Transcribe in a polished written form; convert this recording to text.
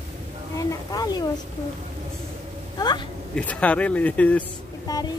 Enak kali bosku. Apa? Kita rilis. Kita.